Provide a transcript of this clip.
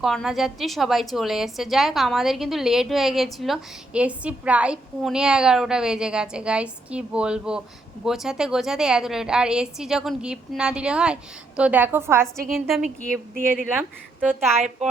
কন্যাযাত্রী সবাই চলে এসেছে। যাই হোক, আমাদের কিন্তু লেট হয়ে গেছিলো, এসছি প্রায় 10:45 বেজে গেছে। গাইস কি বলবো, গোছাতে গোছাতে এত লেট। আর এসছি যখন গিফট না দিলে হয়, তো দেখো ফার্স্টে কিন্তু আমি গিফট দিয়ে দিলাম। তো তারপর।